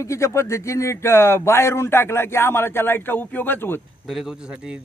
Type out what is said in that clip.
चुकीच्या पद्धतीने बाहेरून टाकला की आम्हाला त्या लाईटचा उपयोगच होत. दलित वस्तीसाठी.